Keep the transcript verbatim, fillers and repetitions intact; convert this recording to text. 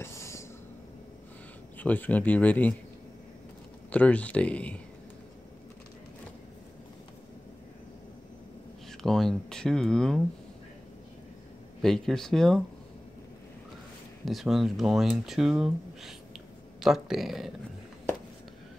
So it's gonna be ready Thursday. It's going to Bakersfield. This one's going to Stockton.